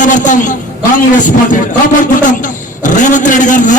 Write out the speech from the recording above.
నిలబడతాం, కాంగ్రెస్ పార్టీ కాపాడుకుంటాం. రేవంత్ రెడ్డి గారు.